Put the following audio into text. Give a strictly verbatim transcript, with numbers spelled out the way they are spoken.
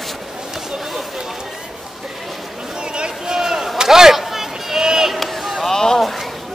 타임!